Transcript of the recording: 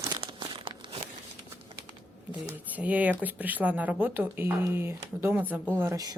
Дивіться, я якось прийшла на роботу і вдома забула.